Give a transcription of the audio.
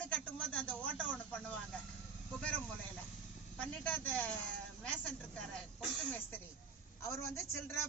கட்டும்போது அந்த ஓட்டை ஒன்று பண்ணுவாங்க குபேர மூலையில் பண்ணிட்டு அந்த மேசன் இருக்காரு கொத்து மேஸ்திரி, அவர் வந்து சில்லறை.